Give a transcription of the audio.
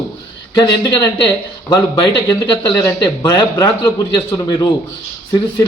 కానీ ఎందుకనంటే వాళ్ళు బయటకు ఎందుకు వస్తలేరంటే భయభ్రాంతులకు గురి చేస్తున్నారు మీరు. సిరిసిల్ల.